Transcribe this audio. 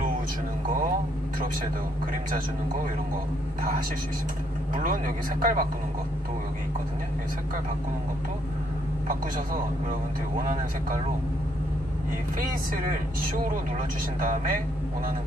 주는 거, drop shadow, 그림자 주는 거 이런 거 다 하실 수 있습니다. 물론 여기 색깔 바꾸는 것도 여기 있거든요. 이 색깔 바꾸는 것도 바꾸셔서 여러분들이 원하는 색깔로 이 face를 show로 눌러주신 다음에 원하는